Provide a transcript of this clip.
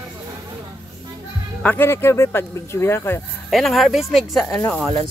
Akin na kayo pag bigyan kayo. Ayan ang harvest mig sa ano oh.